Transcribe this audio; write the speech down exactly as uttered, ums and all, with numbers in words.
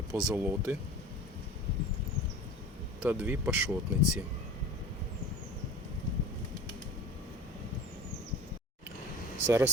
Позолоти та дві пашотниці. Зараз.